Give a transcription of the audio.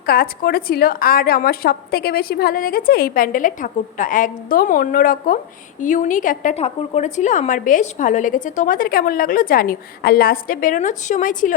কাজ করেছিল। আর আমার সব থেকে বেশি ভালো লেগেছে এই প্যান্ডেলের ঠাকুরটা, একদম অন্যরকম ইউনিক একটা ঠাকুর করেছিল, আমার বেশ ভালো লেগেছে। তোমাদের কেমন লাগলো জানিও। আর লাস্টে বেরোনোর সময় ছিল।